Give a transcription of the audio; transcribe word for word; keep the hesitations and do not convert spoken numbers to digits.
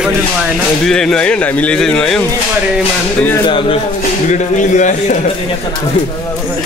दुईजना नुहाएन, हामीले चाहिँ नुहायौँ। अनि उता हाम्रो दुईवटा उसले नुहायो।